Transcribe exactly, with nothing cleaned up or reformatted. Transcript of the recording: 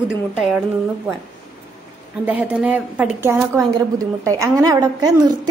ബുദ്ധിമുട്ടായി അവിടെ നിന്ന് പോകാൻ. അദ്ദേഹത്തിന് പഠിക്കാനൊക്കെ ഭയങ്കര ബുദ്ധിമുട്ടായി. അങ്ങനെ അവിടെയൊക്കെ നിർത്തി.